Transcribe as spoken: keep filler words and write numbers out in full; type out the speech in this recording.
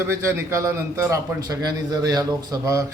लोकसभेच्या निकालानंतर आपण सगळ्यांनी जर ह्या लोकसभा.